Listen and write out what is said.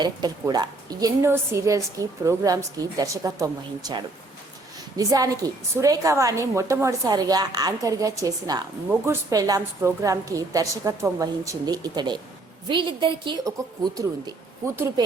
Director కూడా. ఎన్నో సీరియల్స్కి, ప్రోగ్రామ్స్కి దర్శకత్వం వహించాడు. నిజానికి సురేఖ వాణి మొట్టమొదటిసారిగా యాంకర్గా చేసిన మొగుడ్స్ పెళ్ళామ్స్ ప్రోగ్రామ్కి దర్శకత్వం వహించింది ఇతడే. వీళ్ళిద్దరికీ ఒక కూతురు ఉంది. కూతురు.